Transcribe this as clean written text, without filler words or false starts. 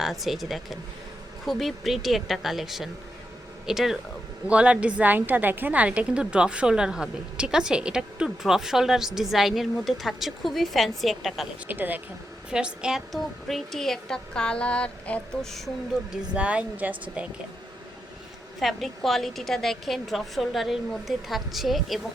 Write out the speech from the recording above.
আছে। এই যে দেখেন, খুবই প্রিটি একটা কালেকশন। এটার গলার ডিজাইনটা দেখেন, আর এটা কিন্তু ড্রপ শোল্ডার হবে, ঠিক আছে? এটা একটু ড্রপ শোল্ডার ডিজাইনের মধ্যে থাকছে, খুবই ফ্যান্সি একটা কালেকশন। এটা দেখেন ফার্স্ট, এত প্রিটি একটা কালার, এত সুন্দর ডিজাইন, জাস্ট দেখেন ফ্যাব্রিক কোয়ালিটিটা দেখেন, ড্রপ শোল্ডারের মধ্যে থাকছে এবং